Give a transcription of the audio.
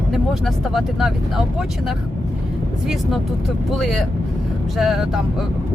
Не можна ставати навіть на обочинах. Звісно, тут були вже там.